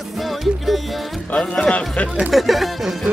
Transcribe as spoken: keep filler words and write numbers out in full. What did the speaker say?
Soy creyente.